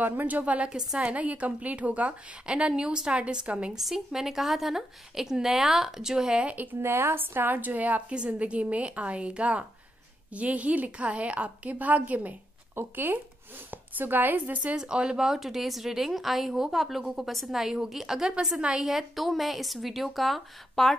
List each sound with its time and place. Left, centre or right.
0.0 s speech: right
0.7 s a woman's voice: centre
3.7 s speech: centre
6.4 s speech: right
6.8 s a woman's voice: right
12.7 s speech: right
14.8 s speech: centre
18.9 s speech: centre